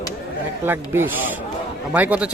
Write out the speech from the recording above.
1,20,000। আর ভাই কত?